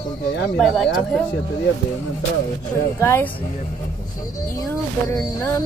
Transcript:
Porque allá, mira, allá Bye bye to him. 7 días de una entrada. So you guys, you better not.